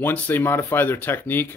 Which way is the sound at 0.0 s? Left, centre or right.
Left.